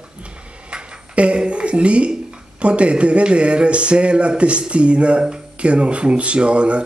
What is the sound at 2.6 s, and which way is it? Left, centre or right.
Speech, right.